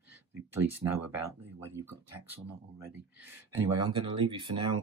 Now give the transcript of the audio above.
The police know about whether you've got tax or not already. Anyway, I'm going to leave you for now.